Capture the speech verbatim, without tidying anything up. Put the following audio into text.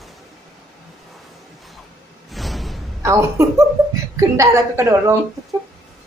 เอา ขึ้นได้แล้วก็กระโดดลง